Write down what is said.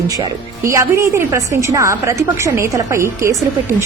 ఈ అవినీతిని ప్రశ్నించిన ప్రతిపక్ష నేతలపై కేసులు పెట్టించారు.